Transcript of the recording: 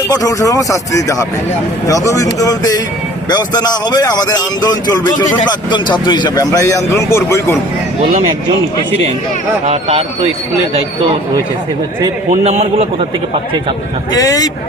কঠোর শাস্তি দিতে হবে। যতদিন পর্যন্ত এই ব্যবস্থা না হবে, আমাদের আন্দোলন চলবে, চলবে। প্রাক্তন ছাত্র হিসাবে আমরা এই আন্দোলন করবোই করবো। বললাম, একজন প্রেসিডেন্ট, তার তো স্কুলের দায়িত্ব রয়েছে, সে ফোন নাম্বারগুলো কোথা থেকে পাচ্ছে ছাত্রছাত্রী? এই।